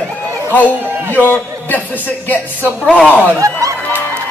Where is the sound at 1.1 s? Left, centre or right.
Left.